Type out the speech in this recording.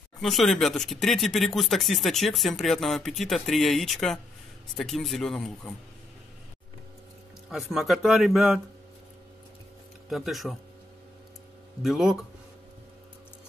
Ну что, ребятушки, третий перекус таксиста чек. Всем приятного аппетита. 3 яичка с таким зеленым луком. А смакота, ребят. Да ты шо? Белок.